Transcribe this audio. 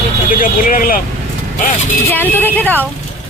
তোকে যা বলে রাখলাম। হ্যাঁ, জ্যান্ত রেখে দাও।